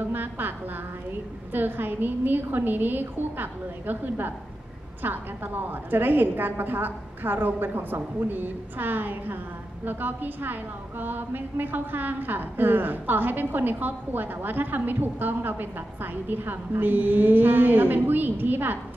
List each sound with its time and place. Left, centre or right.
0.0 s music: right
1.5 s a woman's voice: right